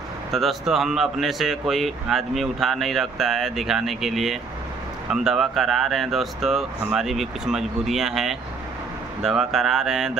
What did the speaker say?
तो दोस्तों हम अपने से कोई आदमी उठा नहीं रखता है दिखाने के लिए, हम दवा करा रहे हैं दोस्तों, हमारी भी कुछ मजबूरियां हैं, दवा करा रहे हैं।